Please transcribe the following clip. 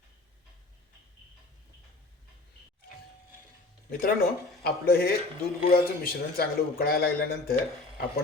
मित्रांनो, आपलं हे दूध गुळाचं मिश्रण चांगलं उकळायला लागल्यानंतर आपण